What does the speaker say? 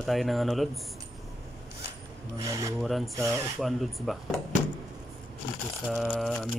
Tayo ng ano, Lods, mga luhuran sa upuan, Lods ba, dito sa aming.